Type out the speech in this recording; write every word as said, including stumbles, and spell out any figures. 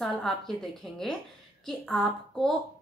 साल आप ये देखेंगे कि आपको।